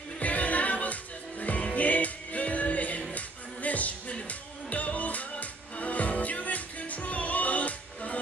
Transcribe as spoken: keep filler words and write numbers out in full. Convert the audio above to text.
Girl, I was just playing. Unless you really wanna go, you're in control.